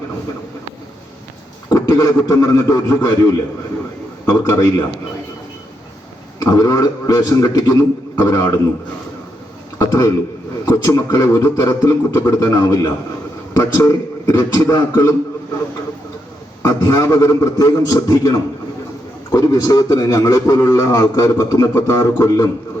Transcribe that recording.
കുട്ടികളെ കുറ്റം പറഞ്ഞിട്ട് ഒരു കാര്യവുമില്ല, അവർക്കറിയില്ല. അവരോട് വേഷം കെട്ടിക്കുന്നു, അവരാടുന്നു, അത്രയേ ഉള്ളൂ. കൊച്ചുമക്കളെ ഒരു തരത്തിലും കുറ്റപ്പെടുത്താനാവില്ല. പക്ഷേ രക്ഷിതാക്കളും അധ്യാപകരും പ്രത്യേകം ശ്രദ്ധിക്കണം. ഒരു വിഷയത്തിന് ഞങ്ങളെപ്പോലുള്ള ആൾക്കാർ 10-36 കൊല്ലം.